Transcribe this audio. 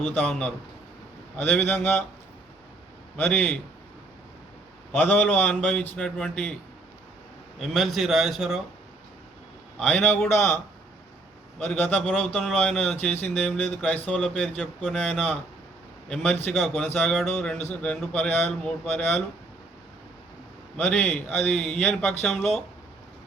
అడుగుతూ ఉన్నారు. అదేవిధంగా మరి పదవులు అనుభవించినటువంటి ఎమ్మెల్సీ రాజేశ్వరరావు ఆయన కూడా మరి గత ప్రభుత్వంలో ఆయన చేసింది ఏం లేదు. క్రైస్తవుల పేరు చెప్పుకొని ఆయన ఎమ్మెల్సీగా కొనసాగాడు రెండు పర్యాయాలు, మూడు పర్యాయాలు. మరి అది ఇయ్యని పక్షంలో.